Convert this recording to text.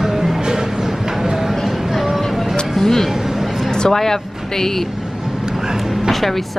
So I have the cherry